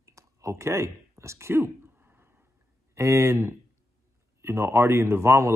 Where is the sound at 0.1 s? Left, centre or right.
Right.